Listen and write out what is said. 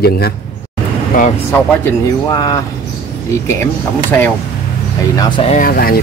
Dừng ha. Rồi sau quá trình Hiếu đi kẽm đóng cell thì nó sẽ ra như.